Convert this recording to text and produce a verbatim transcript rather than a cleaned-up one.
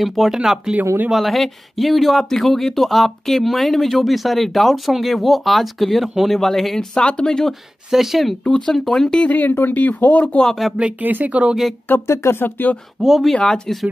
Important आपके लिए होने वाला है। ये वीडियो आप देखोगे तो आपके माइंड में जो भी सारे डाउट्स होंगे वो आज क्लियर होने वाले हैं। एंड साथ में जो session two thousand twenty three and twenty four को आप अप्लाई कैसे करोगे, कब तक कर सकते हो, वो भी आज इस वीडियो।